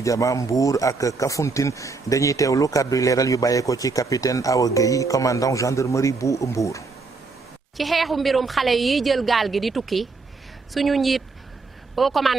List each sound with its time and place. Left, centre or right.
0.0 s speech: left
7.7 s a woman's voice: centre